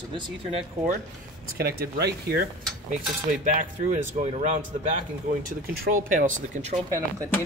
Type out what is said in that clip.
So this Ethernet cord, it's connected right here, makes its way back through and is going around to the back and going to the control panel. So the control panel can